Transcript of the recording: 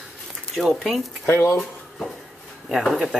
Jewel pink. Halo. Yeah, look at that.